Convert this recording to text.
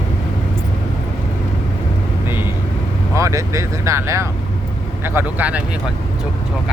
นี่อ๋อเดี๋ยวถึงด่านแล้ว นะขอดูการหน่อยพี่ขอโชว์